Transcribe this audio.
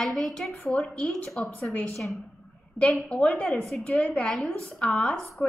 Evaluated for each observation. Then all the residual values are squared.